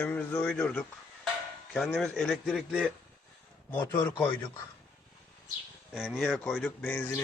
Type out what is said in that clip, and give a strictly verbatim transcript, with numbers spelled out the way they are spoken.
Evimizi uydurduk. Kendimiz elektrikli motor koyduk. E, niye koyduk? Benzini.